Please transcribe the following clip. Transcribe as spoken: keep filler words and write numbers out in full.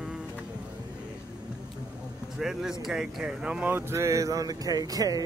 Dreadless K K. No more dreads on the K K.